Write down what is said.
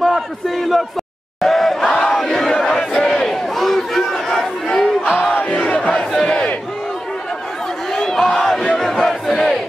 Democracy looks like our university! Our university! Our university!